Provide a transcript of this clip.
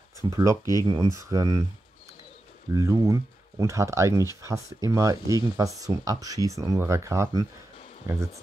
Zum Block gegen unseren Loon und hat eigentlich fast immer irgendwas zum Abschießen unserer Karten. Er setzt